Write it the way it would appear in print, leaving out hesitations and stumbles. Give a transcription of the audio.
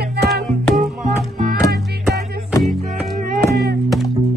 Now my mind behind a cigarette.